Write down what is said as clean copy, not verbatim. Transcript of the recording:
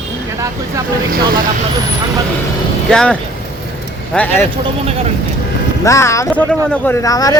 এটা কইছে আপনি রিকশাওয়ালা, আপনার তো সাংবাদিক। কেমন? হ্যাঁ, ছোট মনে করেন কি? না, আমি ছোট মনে করি না, আমার।